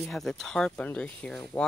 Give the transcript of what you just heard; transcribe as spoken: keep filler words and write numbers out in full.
You have the tarp under here.